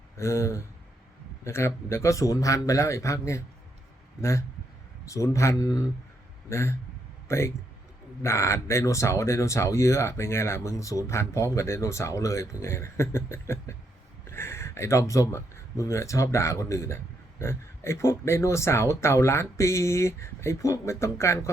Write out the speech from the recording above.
เออ นะครับ เดี๋ยวก็สูญพันธุ์ไปแล้วไอ้พรรคเนี่ย นะ สูญพันธุ์ นะ ไป ด่าไดโนเสาร์ไดโนเสาร์เยอะอะเป็นไงล่ะมึงสูญพันธุ์พร้อมกับไดโนเสาร์เลยเป็นไงล่ะ ไอ้ด้อมส้มอ่ะมึงอะชอบด่าคนอื่นอ่ะนะไอ้พวกไดโนเสาร์เต่าล้านปี ไอ้พวกไม่ต้องการความ